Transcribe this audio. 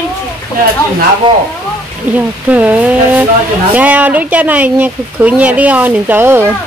Giờ cơ. Dạ, lúc cha này nhà khử nhà đi mình giờ.